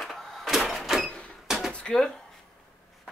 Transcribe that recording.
That's good.